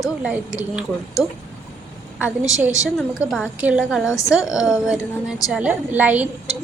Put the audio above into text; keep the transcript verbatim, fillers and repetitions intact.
Light green കൊടുത്തു. അതിനുശേഷം നമുക്ക് ബാക്കിയുള്ള കളേഴ്സ് വരുന്നതെന്ന് വെച്ചാൽ ലൈറ്റ്.